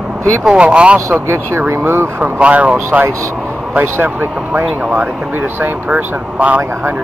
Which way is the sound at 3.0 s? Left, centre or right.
Right.